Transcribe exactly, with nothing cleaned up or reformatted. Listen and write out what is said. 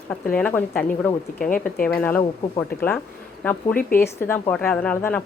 பத்தலைன்னா கொஞ்சம் தண்ணி கூட ஊற்றிக்கோங்க. இப்போ தேவையான அளவு உப்பு போட்டுக்கலாம். நான் புளி பேஸ்ட்டு தான் போடுறேன், அதனால தான் நான்.